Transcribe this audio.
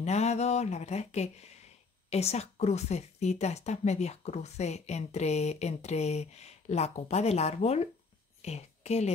La verdad es que esas crucecitas, estas medias cruces entre la copa del árbol, es que le